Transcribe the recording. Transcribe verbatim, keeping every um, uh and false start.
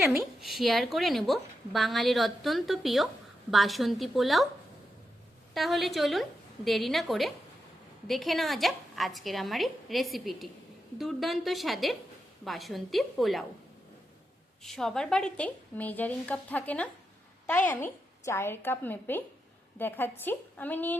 আমি শেয়ার করে নেব বাঙালির অত্যন্ত প্রিয় বাসন্তী পোলাও। তাহলে চলুন দেরি না করে দেখে নেওয়া যাক আজকের আমার এই রেসিপিটি, দুর্দান্ত স্বাদের বাসন্তী পোলাও। সবার বাড়িতেই মেজারিং কাপ থাকে না, তাই আমি চায়ের কাপ মেপেই দেখাচ্ছি। আমি নিয়ে।